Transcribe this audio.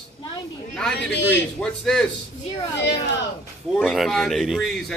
90. 90 degrees. What's this? 0. 45 180. Degrees.